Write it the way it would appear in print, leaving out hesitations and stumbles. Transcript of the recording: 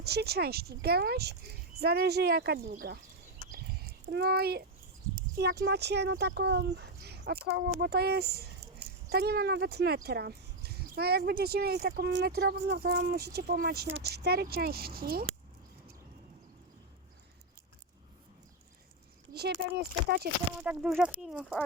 Trzy części. Gałąź zależy jaka długa. No i jak macie no taką około, bo to jest, to nie ma nawet metra. No jak będziecie mieli taką metrową, no to musicie połamać na cztery części. Dzisiaj pewnie spytacie, czemu tak dużo filmów.